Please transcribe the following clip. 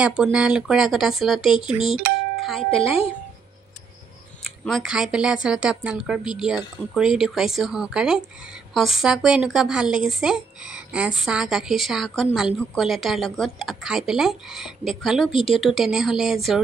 আপোনালোকৰ আগত আচলতে এইখিনি খাই পেলাই, মই খাই পেলাই আচলতে আপোনালোকৰ ভিডিঅ' কৰিও দেখুৱাইছোঁ সহকাৰে। সঁচাকৈ এনেকুৱা ভাল লাগিছে। চাহ, গাখীৰ চাহ অকণ মালভোগ কল এটাৰ লগত খাই পেলাই দেখুৱালোঁ ভিডিঅ'টো। তেনেহ'লে জৰুৰ।